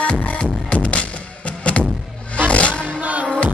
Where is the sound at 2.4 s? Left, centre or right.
Left.